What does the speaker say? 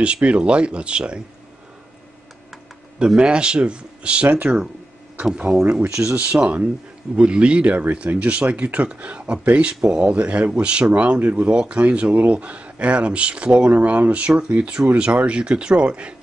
The speed of light, let's say, the massive center component, which is the sun, would lead everything, just like you took a baseball that was surrounded with all kinds of little atoms flowing around in a circle. You threw it as hard as you could throw it.